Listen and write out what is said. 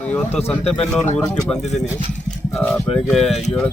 ಇವತ್ತು ಸಂತೆಬೆನ್ನೂರು ಊರಿಗೆ ಬಂದಿದ್ದೀನಿ. ಬೆಳಗ್ಗೆ 7.